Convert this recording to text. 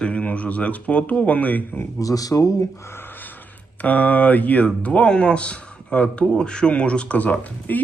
Він уже заексплуатований в ЗСУ. Є два у нас, то що можу сказати? І